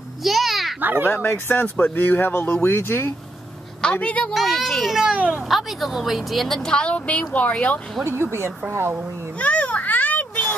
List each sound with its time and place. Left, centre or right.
0.2 s a sound: centre
0.7 s speech: right
1.1 s speech: left
3.8 s a woman's voice: left
4.3 s a child's voice: centre
5.1 s speech: centre
5.5 s a woman's voice: centre; by 7.8 s left
8.2 s speech: right
9.4 s a sound: left